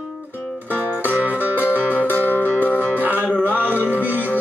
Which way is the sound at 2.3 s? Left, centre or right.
Left.